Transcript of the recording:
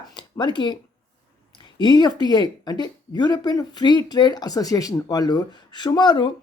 మనకి EFTA అంటే European free trade association వాళ్ళు సుమారు